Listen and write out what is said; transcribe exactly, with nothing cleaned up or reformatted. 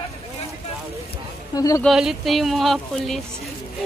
Nagalit na yung mga pulis.